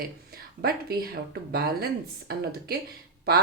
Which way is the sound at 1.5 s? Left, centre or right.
Right.